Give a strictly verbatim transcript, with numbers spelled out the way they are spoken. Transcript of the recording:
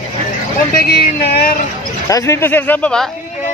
Pang beginner. Tapos dito sir sa baba.